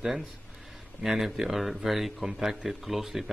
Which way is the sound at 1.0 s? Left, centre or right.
Centre.